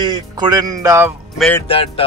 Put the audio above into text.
Couldn't have made that.